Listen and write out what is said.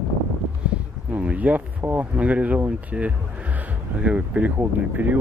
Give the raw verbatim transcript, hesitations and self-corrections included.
Ну, Яффо на горизонте. Такой переходный период.